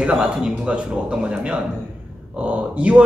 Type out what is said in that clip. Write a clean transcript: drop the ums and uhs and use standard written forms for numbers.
제가 맡은 임무가 주로 어떤 거냐면 2월.